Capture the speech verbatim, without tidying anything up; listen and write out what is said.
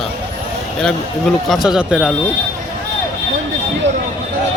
এরা এগুলো কাঁচা জাতের আলু।